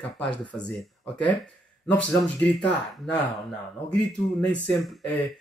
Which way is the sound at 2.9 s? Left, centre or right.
Centre.